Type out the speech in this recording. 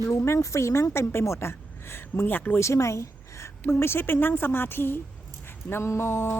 รู้แม่งฟรีแม่งเต็มไปหมดอ่ะ มึงอยากรวยใช่ไหม มึงไม่ใช่ไปนั่งสมาธินะโม